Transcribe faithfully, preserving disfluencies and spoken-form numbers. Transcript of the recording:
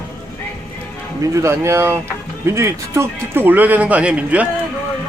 민주도 안녕. 민주 틱톡 틱톡 올려야 되는 거 아니야, 민주야? 네, 너.